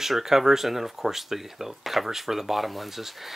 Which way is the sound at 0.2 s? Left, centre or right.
Centre.